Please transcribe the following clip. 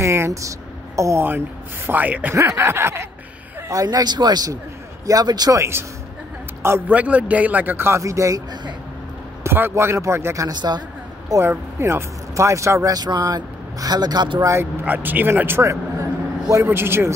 Pants on fire. All right, next question. You have a choice. A regular date, like a coffee date, park, walk in the park, that kind of stuff, or, you know, 5-star restaurant, helicopter ride, even a trip. What would you choose?